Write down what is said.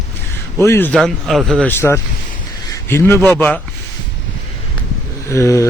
O yüzden arkadaşlar, Hilmi Baba.